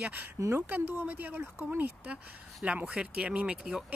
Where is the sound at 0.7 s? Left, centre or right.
Right.